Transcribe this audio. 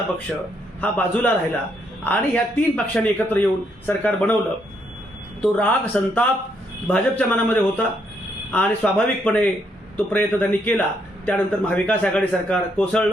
पक्ष हा बाजूला राहिला आणि ह्या तीन पक्षांनी एकत्र येऊन सरकार बनवलं. तो राग, संताप भाजपच्या मनामध्ये होता आणि स्वाभाविकपणे तो प्रयत्न त्यांनी केला. त्यानंतर महाविकास आघाडी सरकार कोसळलं.